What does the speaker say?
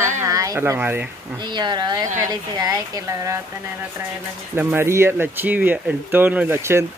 A la María. Y lloró de felicidad de que logró tener otra vez la María, la Chivia, el Tono y la Chenta.